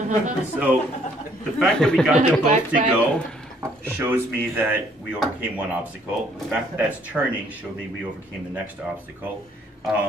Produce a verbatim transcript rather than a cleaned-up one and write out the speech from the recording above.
So the fact that we got them both to go shows me that we overcame one obstacle. The fact that that's turning showed me we overcame the next obstacle. Um,